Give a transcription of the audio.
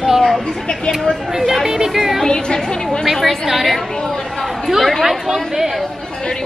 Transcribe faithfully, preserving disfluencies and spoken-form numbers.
Hello, baby girl. When you turn twenty-one, my first daughter. Dude, I told Viv.